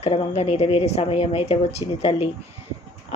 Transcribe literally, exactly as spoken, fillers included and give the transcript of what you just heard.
క్రమంగా నెరవేరే సమయం అయితే వచ్చింది తల్లి.